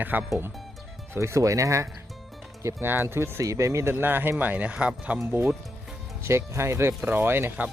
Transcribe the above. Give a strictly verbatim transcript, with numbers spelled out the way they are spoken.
นะครับผม สวยๆนะฮะ เก็บงานชุดสีใบมีดด้านหน้าให้ใหม่นะครับทำบูธ เช็คให้เรียบร้อยนะครับ